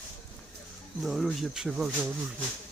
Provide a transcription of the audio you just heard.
No ludzie przywożą różne.